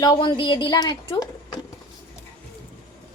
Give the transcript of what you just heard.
লবণ দিয়ে দিলাম একটু।